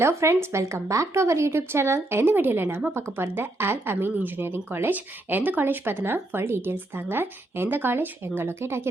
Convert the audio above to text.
Hello friends, welcome back to our YouTube channel. இந்த வீடியோவில் நாம பார்க்க போகிறது அல் அமீன் இன்ஜினியரிங் காலேஜ். எந்த காலேஜ் பார்த்தோன்னா ஃபுல் டீட்டெயில்ஸ் தாங்க. எந்த காலேஜ் எங்கே லொக்கேட் ஆகி.